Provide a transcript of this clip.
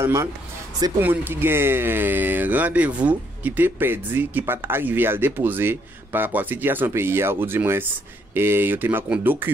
Se pou moun ki gen randevou, ki te pèdi, ki pa t arive al depoze pa rapò a sitiyasyon peyi a, ou dimwens yo te manke yon dokiman.